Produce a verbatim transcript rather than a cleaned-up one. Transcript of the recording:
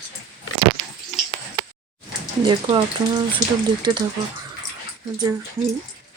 দেখো, আপনারা শুধু দেখতে থাকো যে।